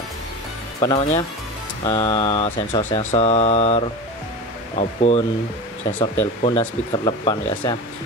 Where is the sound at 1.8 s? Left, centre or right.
Left.